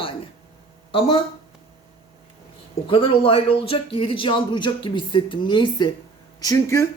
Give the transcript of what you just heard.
Yani. Ama o kadar olaylı olacak ki yedi cihan duyacak gibi hissettim. Neyse. Çünkü.